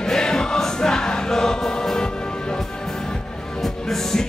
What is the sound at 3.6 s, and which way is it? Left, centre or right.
Music, centre.